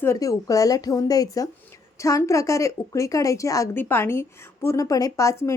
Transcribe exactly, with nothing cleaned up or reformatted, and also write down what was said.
वरती उकळायला ठेवून द्यायचं. छान प्रकारे उकळी काढायची. अगदी पाणी पूर्णपणे पाच मिनिट.